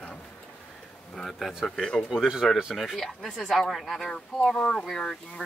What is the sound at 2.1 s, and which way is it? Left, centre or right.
Speech, centre.